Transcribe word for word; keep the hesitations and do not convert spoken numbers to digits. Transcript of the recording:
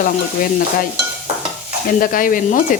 உங்களுக்கு வேணுன காய், எந்த காய் வேணுமோ.